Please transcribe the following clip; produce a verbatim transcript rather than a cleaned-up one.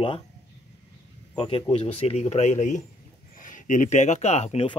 Lá. Qualquer coisa você liga pra ele aí. Ele pega carro, que nem eu falei.